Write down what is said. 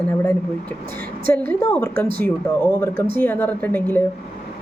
അവിടെ അനുഭവിക്കും. ചിലരിത് ഓവർകം ചെയ്യും കേട്ടോ. ഓവർകം ചെയ്യാന്ന് പറഞ്ഞിട്ടുണ്ടെങ്കിൽ.